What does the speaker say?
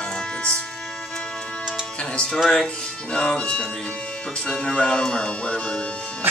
It's kind of historic, you know, there's going to be books written about them or whatever.